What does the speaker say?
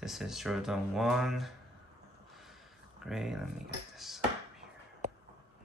This is Jordan 1 gray. Let me get this up here.